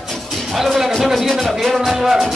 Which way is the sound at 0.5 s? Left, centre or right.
Centre.